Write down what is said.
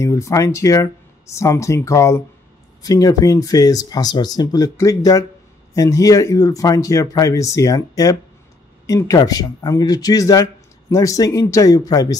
You will find here something called fingerprint, face, password. Simply click that, and here you will find here privacy and app encryption. I'm going to choose that. Now it's saying enter your privacy.